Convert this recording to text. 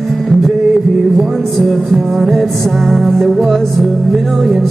Baby, once upon a time there was a million.